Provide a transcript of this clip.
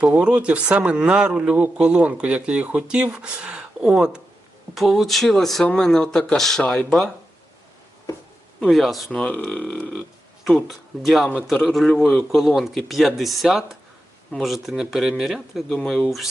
Поворотів саме на рульову колонку, як я і хотів. От, получилася у мене отака шайба. Ну, ясно, тут діаметр рульової колонки 50. Можете не переміряти, я думаю, у